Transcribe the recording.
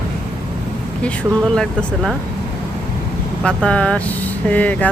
কি সুন্দর লাগতেছে না বাতাসে।